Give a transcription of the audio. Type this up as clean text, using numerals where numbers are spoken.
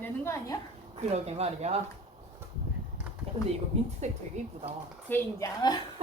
되는 거 아니야? 그러게 말이야. 야, 근데 이거 민트색 되게 이쁘다. 개인장.